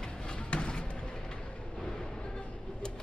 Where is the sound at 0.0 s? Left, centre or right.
Left.